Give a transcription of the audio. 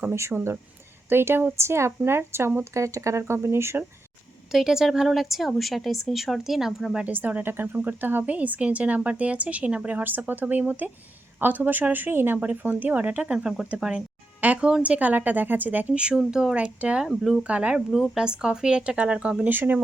সুন্দর। তো এটা হচ্ছে আপনার চমৎকার একটা কালার কম্বিনেশন। তো এটা যার ভালো লাগছে অবশ্যই একটা স্ক্রিনশট দিয়ে নাম, phone number, address দিয়ে অর্ডারটা কনফার্ম করতে হবে। স্ক্রিনে যে নাম্বার দেওয়া আছে সেই নাম্বারে হোয়াটসঅ্যাপ অথবা ইমোতে অথবা সরাসরি এই নাম্বারে ফোন দিয়ে অর্ডারটা কনফার্ম করতে পারেন। এখন যে কালারটা দেখাচ্ছি দেখেন সুন্দর একটা blue colour, blue plus কফির একটা কালার কম্বিনেশনের।